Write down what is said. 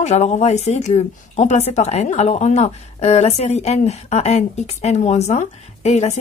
Alors on va essayer de le remplacer par n. Alors on a la série n à n xn moins 1 et la